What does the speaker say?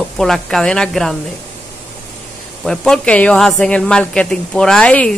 Por las cadenas grandes. Pues porque ellos hacen el marketing por ahí.